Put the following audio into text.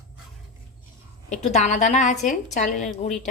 একটু দানা দানা আছে চালের গুঁড়িটা।